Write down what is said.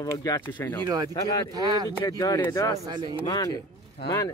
و گچش اینا. ایرادی که فقط عیبی که داره دا من.